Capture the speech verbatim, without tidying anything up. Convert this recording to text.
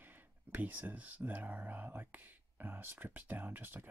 pieces that are, uh, like, uh, stripped down, just like